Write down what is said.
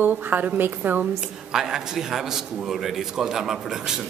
How to make films? I actually have a school already. It's called Dharma Productions.